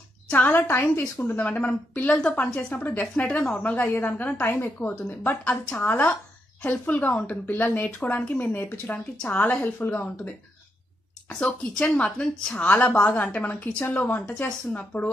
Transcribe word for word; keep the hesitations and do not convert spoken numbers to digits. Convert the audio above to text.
చాలా టైం తీసుకుంటుంది. అంటే మనం పిల్లలతో పని చేసినప్పుడు డెఫినెట్గా నార్మల్గా అయ్యేదానికన్నా టైం ఎక్కువ అవుతుంది. బట్ అది చాలా హెల్ప్ఫుల్గా ఉంటుంది పిల్లలు నేర్చుకోవడానికి, మీరు నేర్పించడానికి చాలా హెల్ప్ఫుల్గా ఉంటుంది. సో కిచెన్ మాత్రం చాలా బాగా, అంటే మనం కిచెన్లో వంట చేస్తున్నప్పుడు.